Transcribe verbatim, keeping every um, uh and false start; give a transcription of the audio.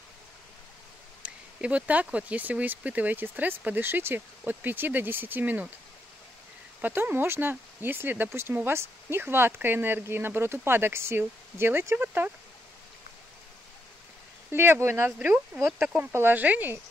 И вот так вот, если вы испытываете стресс, подышите от пяти до десяти минут. Потом можно, если, допустим, у вас нехватка энергии, наоборот, упадок сил, делайте вот так. Левую ноздрю вот в таком положении.